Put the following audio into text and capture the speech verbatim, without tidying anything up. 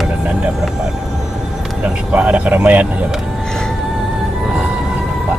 Dan anda berapa? Yang suka ada keramaian aja, Pak. Nampak.